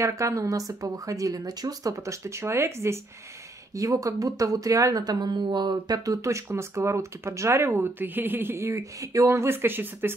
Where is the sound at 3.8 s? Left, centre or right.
Right.